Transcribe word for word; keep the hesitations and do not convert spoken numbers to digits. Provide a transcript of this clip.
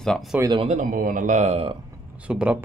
தான். ஸோ இதை வந்து நம்ம நல்லா சூப்பராக.